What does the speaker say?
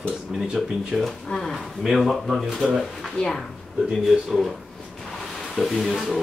First miniature pinscher. Male, not neutered, right? Yeah. 13 years old. 13 years old.